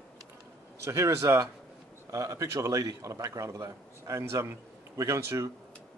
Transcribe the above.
So here is a picture of a lady on a background over there, and we're going to